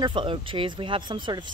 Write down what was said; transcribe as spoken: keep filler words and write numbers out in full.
Wonderful oak trees. We have some sort of